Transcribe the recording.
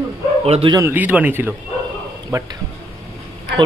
ওরা দুজন লিস্ট বানিয়েছিল, বাট।